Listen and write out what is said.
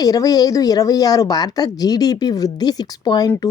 25-26 భారత జీడీపీ వృద్ధి 6.2.